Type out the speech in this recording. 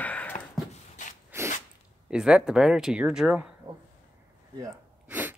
Is that the battery to your drill? Oh, yeah.